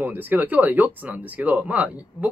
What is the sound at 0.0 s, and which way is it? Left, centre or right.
Speech, right.